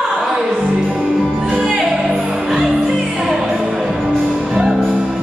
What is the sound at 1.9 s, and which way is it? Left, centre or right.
Music, centre.